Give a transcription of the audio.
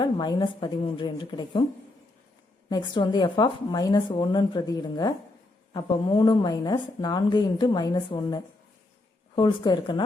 -13 என்று கிடைக்கும். நெக்ஸ்ட் வந்து F of minus ஒன்றுன்னு பிரதியிடுங்க. அப்போ 3 minus 4 into -1 whole ஸ்கொயருக்குன்னா.